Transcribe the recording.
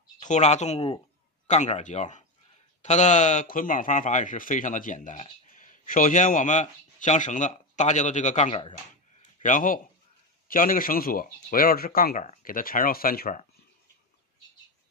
拖拉重物杠杆结，它的捆绑方法也是非常的简单。首先，我们将绳子搭接到这个杠杆上，然后将这个绳索围绕着杠杆给它缠绕3圈。